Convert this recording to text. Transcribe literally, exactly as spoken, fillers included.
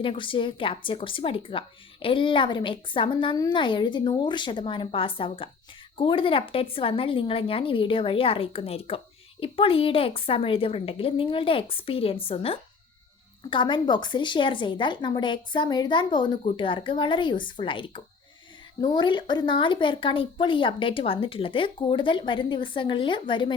ഇതിനെക്കുറിച്ച്, ക്യാപ്ചയെക്കുറിച്ച് പഠിക്കുക. എല്ലാവരും എക്സാം നന്നായി എഴുതി നൂറ് ശതമാനം പാസ്സാവുക. കൂടുതൽ അപ്ഡേറ്റ്സ് വന്നാൽ നിങ്ങളെ ഞാൻ ഈ വീഡിയോ വഴി അറിയിക്കുന്നതായിരിക്കും. ഇപ്പോൾ ഈയിടെ എക്സാം എഴുതിയവരുണ്ടെങ്കിൽ നിങ്ങളുടെ എക്സ്പീരിയൻസ് ഒന്ന് കമൻറ്റ് ബോക്സിൽ ഷെയർ ചെയ്താൽ നമ്മുടെ എക്സാം എഴുതാൻ പോകുന്ന കൂട്ടുകാർക്ക് വളരെ യൂസ്ഫുൾ ആയിരിക്കും. നൂറിൽ ഒരു നാല് പേർക്കാണ് ഇപ്പോൾ ഈ അപ്ഡേറ്റ് വന്നിട്ടുള്ളത്. കൂടുതൽ വരും ദിവസങ്ങളിൽ വരുമെന്ന്.